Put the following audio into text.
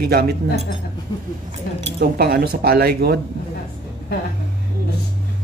Gamit na. Itong pang ano sa palay god.